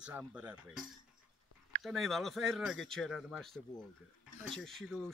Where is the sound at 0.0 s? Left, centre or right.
Centre.